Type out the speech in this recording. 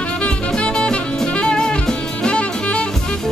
(no speech)